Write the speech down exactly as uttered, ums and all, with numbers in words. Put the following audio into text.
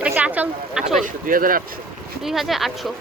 এটা কি আঁচল? আঁচল। দুই হাজার আটশো। দুই হাজার আটশো।